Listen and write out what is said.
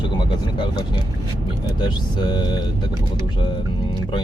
Magazynka, ale właśnie też z tego powodu, że broń.